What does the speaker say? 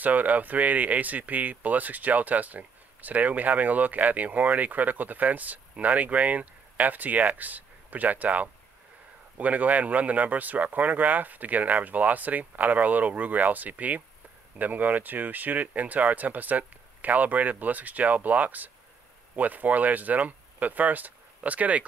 Episode of 380 ACP Ballistics Gel Testing. Today we'll be having a look at the Hornady Critical Defense 90 grain FTX projectile. We're going to go ahead and run the numbers through our chronograph to get an average velocity out of our little Ruger LCP. Then we're going to shoot it into our 10% calibrated ballistics gel blocks with 4 layers of denim. But first, let's get a